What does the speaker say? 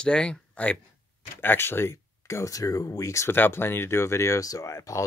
Today, I actually go through weeks without planning to do a video, so I apologize.